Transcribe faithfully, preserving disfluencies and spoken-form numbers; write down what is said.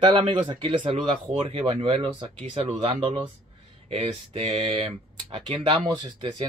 Tal, amigos? Aquí les saluda Jorge Bañuelos, aquí saludándolos. Este, aquí andamos, este,